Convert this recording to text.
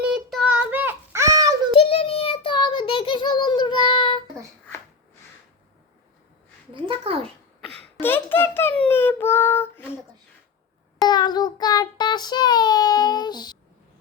নিতে হবে আলু, ছিলে নিতে হবে। দেখেছো বন্ধুরা? বন্ধ কর। কেটে নেব। বন্ধ কর। আলু কাটা শেষ।